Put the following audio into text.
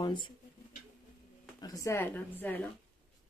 غزاله غزاله.